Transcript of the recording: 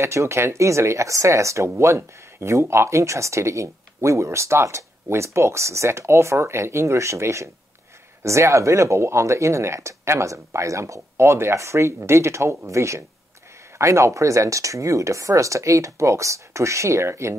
That you can easily access the one you are interested in. We will start with books that offer an English version. They are available on the internet, Amazon, by example, or their free digital version. I now present to you the first 8 books to share in.